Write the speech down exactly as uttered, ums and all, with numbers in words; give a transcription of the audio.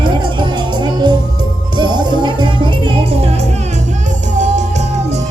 ต่อไป สจ สำนักงานที่ดินสาขาท่าตูม